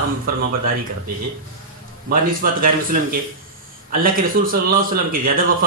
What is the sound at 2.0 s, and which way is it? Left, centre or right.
A man's voice, right.